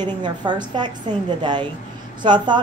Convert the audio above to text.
Getting their first vaccine today, so I thought